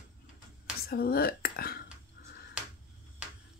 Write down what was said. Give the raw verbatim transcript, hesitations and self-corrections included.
Let's have a look.